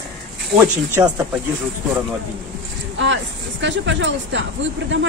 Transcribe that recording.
Очень часто поддерживают сторону обвинения. Скажи, пожалуйста, вы про домашнее